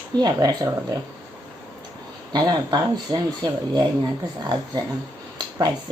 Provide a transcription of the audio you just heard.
ഈ അപേക്ഷകളൊക്കെ ഞങ്ങളുടെ കർത്താവ് ഈശോ വഴിയായി ഞങ്ങൾക്ക് സാധിച്ചു തരണം. പരിശുദ്ധ.